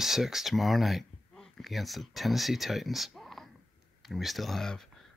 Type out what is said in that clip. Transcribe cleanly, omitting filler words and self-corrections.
6 tomorrow night against the Tennessee Titans. And we still have